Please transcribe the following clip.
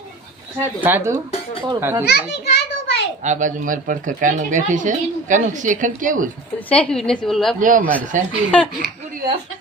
ખાધું ખાધું. આ બાજુ મારી પડખે કાનું બેઠી છે. કાનું શ્રીખંડ કેવું છે? શેકવી નથી ઓલું. લ્યો મારે સાચી. પૂરી.